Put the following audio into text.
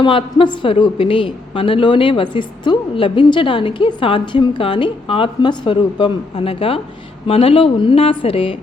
ఆత్మస్వరూపిణి మనలోనే వసిస్తూ లభించడానికి సాధ్యం కాని ఆత్మస్వరూపం అనగా మనలో ఉన్నా సరే.